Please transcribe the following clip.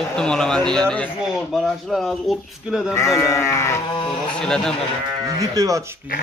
Оптом olaman deganiga. Zo'r, mana shular hozir 30 kilodan baland. 30 kilodan baland. Yigit yotishibdi.